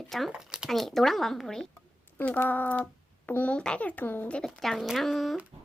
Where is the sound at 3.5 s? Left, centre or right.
Left.